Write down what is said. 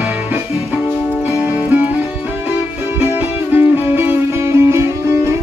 (no speech)